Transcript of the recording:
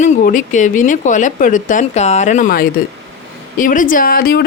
കൂടി കെവിനെ കൊലപ്പെടുത്താൻ കാരണമായത്. ഇവിടെ ജാതിയുടെ